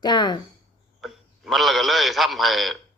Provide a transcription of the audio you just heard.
จ้า มันก็เลยทำให้